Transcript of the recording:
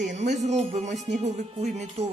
Ми зробимо сніговику імітовану.